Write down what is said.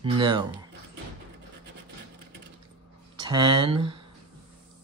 No. 10.